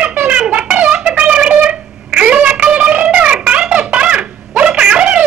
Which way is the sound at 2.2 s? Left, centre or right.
Centre.